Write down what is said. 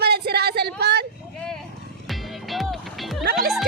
Palit sira ang cellphone? Nakalis.